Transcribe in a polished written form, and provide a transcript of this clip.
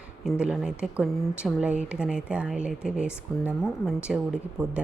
ఇందులోనైతే కొంచెం లైట్గానైతే ఆయిల్ అయితే వేసుకుందాము, మంచిగా ఉడికిపోద్ది.